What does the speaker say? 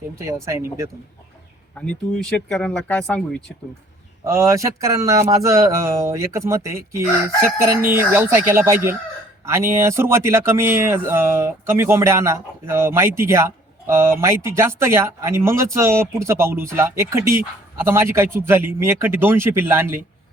त्यांच्या साहाय्याने मी देतो. आणि तू शेतकऱ्यांना काय सांगू इच्छितो? शेतकऱ्यांना माझं एकच मत आहे की शेतकऱ्यांनी व्यवसाय केला पाहिजे आणि सुरुवातीला कमी कोंबड्या आणा, माहिती घ्या, माहिती जास्त घ्या आणि मगच पुढचं पाऊल उचला. एकखटी आता माझी काही चूक झाली, मी एकखटी 200 पिल्लं आणले.